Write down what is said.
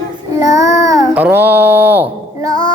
ল। র। ল।